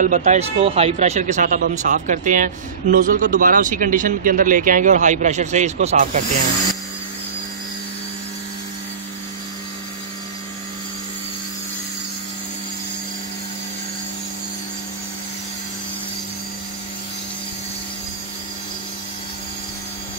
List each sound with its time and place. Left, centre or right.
0.0 s speech: right